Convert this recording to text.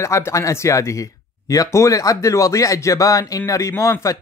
العبد عن أسياده. يقول العبد الوضيع الجبان: إن ريمون.